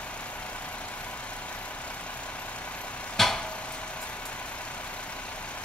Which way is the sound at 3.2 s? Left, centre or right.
Centre.